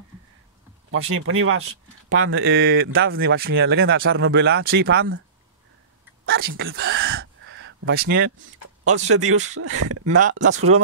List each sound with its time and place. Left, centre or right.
1.0 s speech: right
6.2 s a sound: right
9.0 s speech: right